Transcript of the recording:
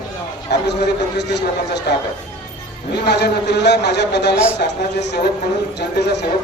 ऑफिसमध्ये 25-30 लोकांचा स्टाफ आहे. मी माझ्या नोकरीला, माझ्या पदाला शासनाचे सेवक म्हणून, जनतेचा सेवक.